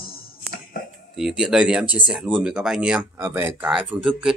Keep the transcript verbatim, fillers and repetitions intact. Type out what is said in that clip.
Thì tiện đây thì em chia sẻ luôn với các anh em về cái phương thức kết.